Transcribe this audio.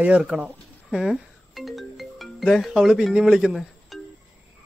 ഇറക്കണോ? ദേ അവള് പിന്നെയും വിളിക്കുന്നേ.